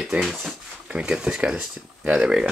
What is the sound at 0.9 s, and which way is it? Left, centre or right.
Speech, right.